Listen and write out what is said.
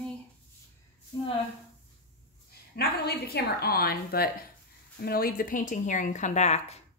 I'm not gonna leave the camera on, but I'm gonna leave the painting here and come back.